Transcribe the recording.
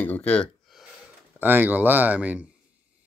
Ain't gonna care. I ain't gonna lie. I mean,